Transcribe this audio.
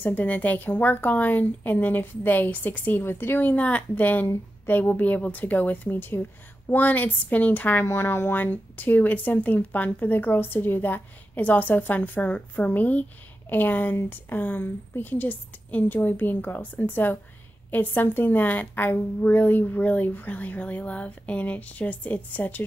Something that they can work on. And then if they succeed with doing that, then they will be able to go with me too. One, it's spending time one-on-one. Two, it's something fun for the girls to do that is also fun for me. And we can just enjoy being girls. And so it's something that I really, really, really, really love. And it's such a